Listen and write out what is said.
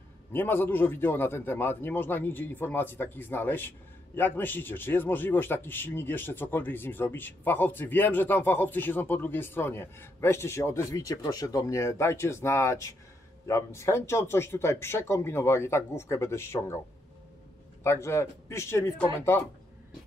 Nie ma za dużo wideo na ten temat, nie można nigdzie informacji takich znaleźć. Jak myślicie, czy jest możliwość taki silnik jeszcze cokolwiek z nim zrobić? Fachowcy, wiem, że tam fachowcy siedzą po drugiej stronie. Weźcie się, odezwijcie proszę do mnie, dajcie znać. Ja bym z chęcią coś tutaj przekombinował i tak główkę będę ściągał. Także piszcie mi w komentarzach.